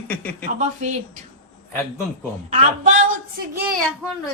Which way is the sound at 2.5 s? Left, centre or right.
Centre.